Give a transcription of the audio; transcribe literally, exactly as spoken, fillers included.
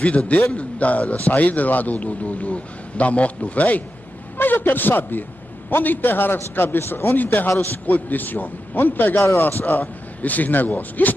Vida dele, da, da saída lá do, do, do, do da morte do velho. Mas eu quero saber, onde enterraram as cabeças, onde enterraram os corpos desse homem? Onde pegaram as, a, esses negócios? Isso.